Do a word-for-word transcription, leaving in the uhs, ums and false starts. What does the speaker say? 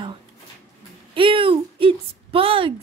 Ew, it's bugs!